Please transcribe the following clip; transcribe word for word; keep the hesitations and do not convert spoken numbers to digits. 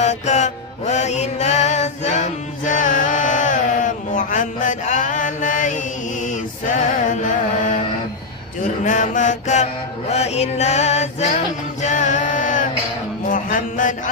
Makkah wa ila Zamzam Muhammad alaihi salam. Jurna Makkah wa ila Zamzam Muhammad.